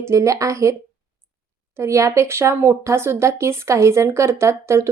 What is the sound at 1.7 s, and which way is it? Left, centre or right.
Speech, right.